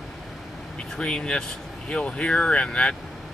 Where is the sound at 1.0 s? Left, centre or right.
Centre.